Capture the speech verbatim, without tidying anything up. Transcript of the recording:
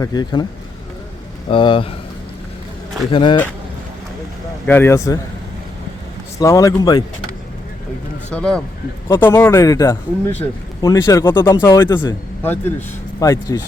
থাকি এখানে। আহ, এখানে গাড়ি আছে। আসসালামু আলাইকুম ভাই। সালাম। কত মডেলের এটা? উনিশের। উনিশের। কত দাম চাওয়া হইতেছে? পঁয়ত্রিশ। পঁয়ত্রিশ।